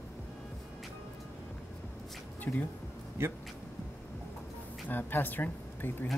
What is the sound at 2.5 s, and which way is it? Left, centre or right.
Speech, left.